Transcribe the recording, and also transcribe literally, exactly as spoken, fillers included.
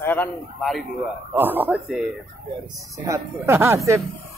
Saya kan lari duluan. Oh, sip. Biar sehat. Sip.